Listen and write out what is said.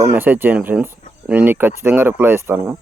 Message చేయండి friends, నేను నీకు ఖచ్చితంగా రిప్లై ఇస్తాను.